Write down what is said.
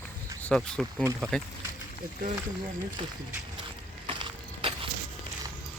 সব শ্যুট টুট হয়।